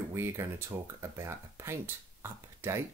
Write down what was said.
We're going to talk about a paint update.